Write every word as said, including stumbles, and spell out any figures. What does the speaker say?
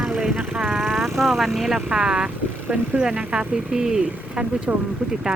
ากเลยนะคะ ก็วันนี้เราพาเพื่อนๆนะคะ พี่ๆท่านผู้ชมผู้ติดตาม